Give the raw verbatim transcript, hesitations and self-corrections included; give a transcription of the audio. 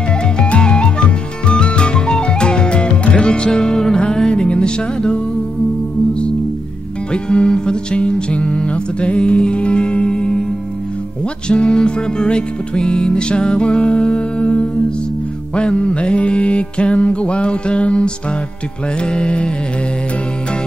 Little children hiding in the shadows, waiting for the changing of the day, watching for a break between the showers, when they can go out and start to play.